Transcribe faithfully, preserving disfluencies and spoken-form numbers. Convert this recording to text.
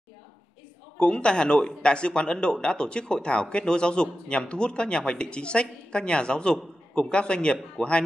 Cũng tại Hà Nội, Đại sứ quán Ấn Độ đã tổ chức hội thảo kết nối giáo dục nhằm thu hút các nhà hoạch định chính sách, các nhà giáo dục cùng các doanh nghiệp của hai.